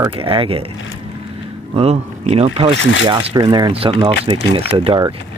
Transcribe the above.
Dark agate. Well, you know, probably some jasper in there and something else making it so dark.